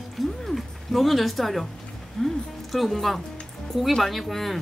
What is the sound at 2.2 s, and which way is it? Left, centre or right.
Speech, centre.